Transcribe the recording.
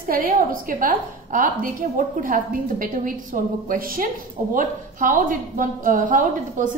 करें और उसके बाद आप देखें what could have been the better way to solve a question और how did the person।